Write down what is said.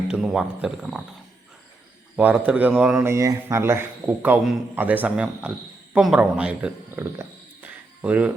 വറുത്തെടുക്കണം കേട്ടോ. വറുത്തെടുക്കുക എന്ന് പറഞ്ഞിട്ടുണ്ടെങ്കിൽ നല്ല കുക്കാവും, അതേസമയം അല്പം ബ്രൗണായിട്ട് എടുക്കുക. ഒരു